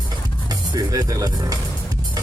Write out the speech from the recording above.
ตื่นเต้นจังเลย